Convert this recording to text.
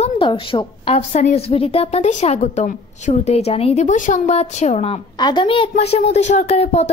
দর্শক, আফসা নিউজ বিডিতে আপনাদের স্বাগতম। শুরুতেই জানিয়ে দেব সংবাদ শিরোনাম। আগামী এক মাসের মধ্যে সরকারের পতন।